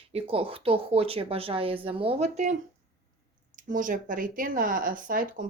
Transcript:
І хто хоче, бажає замовити, може перейти на сайт.